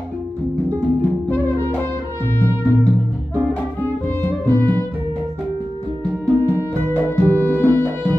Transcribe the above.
(no speech)